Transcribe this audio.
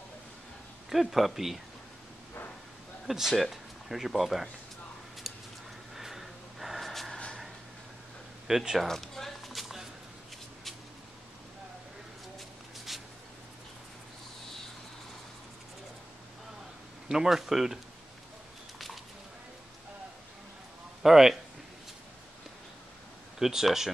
Good puppy. Good sit. Here's your ball back. Good job. No more food. All right. Good session.